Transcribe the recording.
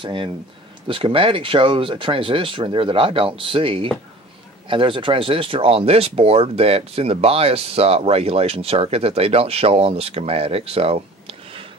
And the schematic shows a transistor in there that I don't see. And there's a transistor on this board that's in the bias regulation circuit that they don't show on the schematic. So